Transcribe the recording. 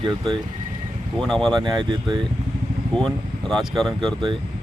खेळतंय, कोण आम्हाला न्याय देतंय, कोण राजकारण करतंय.